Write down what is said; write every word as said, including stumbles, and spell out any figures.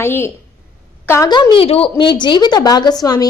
కాగా మీరు మీ జీవిత భాగస్వామి.